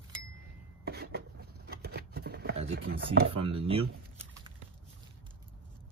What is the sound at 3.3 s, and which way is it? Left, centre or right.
Speech, centre.